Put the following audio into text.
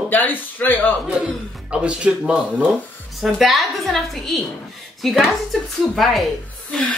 Daddy's straight up. Yeah, I'm a straight man, you know? So Dad doesn't have to eat. So you guys just took 2 bites.